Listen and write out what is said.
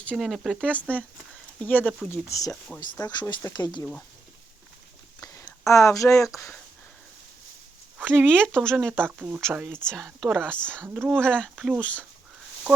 Стіни не притисне, є де подітися. Ось, так що ось таке діло. А вже як в хліві, то вже не так виходить. То раз. Друге, плюс.